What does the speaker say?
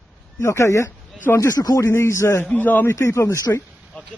You okay, yeah? So I'm just recording these army people on the street.